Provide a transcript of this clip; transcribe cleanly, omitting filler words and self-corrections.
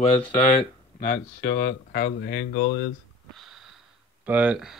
Website, not sure how the angle is, but.